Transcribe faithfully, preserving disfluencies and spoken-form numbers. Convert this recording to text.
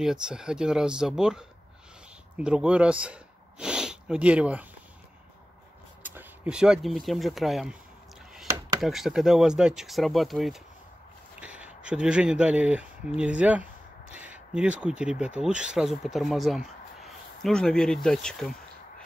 Один раз в забор, другой раз в дерево. И все одним и тем же краем. Так что, когда у вас датчик срабатывает, что движение далее нельзя, не рискуйте, ребята, лучше сразу по тормозам. Нужно верить датчикам.